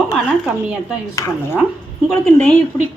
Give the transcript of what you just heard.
ஆனால் கம்மியாக தான் யூஸ் பண்ணுவோம். உங்களுக்கு நெய் பிடிக்கும்.